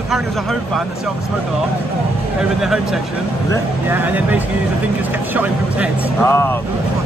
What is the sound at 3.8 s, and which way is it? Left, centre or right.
Speech, centre.